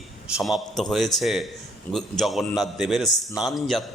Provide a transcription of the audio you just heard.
সমাপ্ত হয়েছে জগন্নাথ দেবের স্নান যাত্রা।